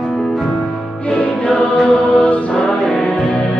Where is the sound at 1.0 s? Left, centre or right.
Left.